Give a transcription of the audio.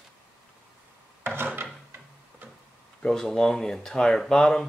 Goes along the entire bottom.